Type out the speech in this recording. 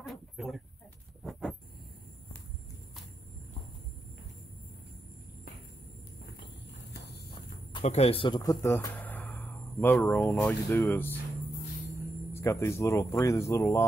Okay, so to put the motor on, all you do is, it's got these little, three of these little